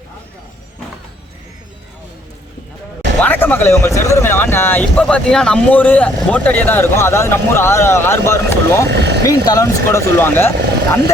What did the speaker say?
வணக்கம் மக்களே, உங்கள் செருதுரை மீனவன். இப்போ பார்த்தீங்கன்னா நம்ம ஊர் போட்டடியே தான் இருக்கும். அதாவது நம்ம ஊர் ஆர்பார்னு சொல்லுவோம், மீன் தளம்னு கூட சொல்லுவாங்க. அந்த